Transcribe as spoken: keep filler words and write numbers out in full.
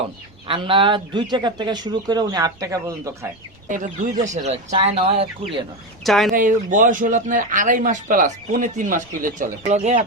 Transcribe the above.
আমরা দুই টাকা থেকে শুরু করে উনি আট টাকা পর্যন্ত খায়। এটা দুই দেশের হয়, চায়না হয় আর কোরিয়ান হয়। চায়না। এর বয়স হলো আপনার আড়াই মাস প্লাস, পৌনে তিন মাস কইলে চলে। লগে।